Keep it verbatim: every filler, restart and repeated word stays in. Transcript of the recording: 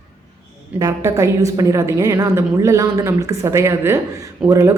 டேரெக்டாக கை யூஸ் பண்ணிடாதீங்க, ஏன்னா அந்த முள்ளெல்லாம் வந்து நம்மளுக்கு சதையாது ஓரளவுக்கு.